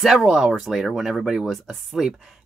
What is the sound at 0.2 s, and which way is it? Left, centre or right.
Speech, centre.